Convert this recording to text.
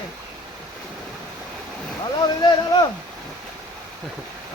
นอนลงเรื่อยๆนอนลง